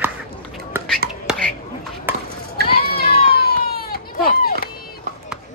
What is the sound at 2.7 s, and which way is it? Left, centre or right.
Run, left.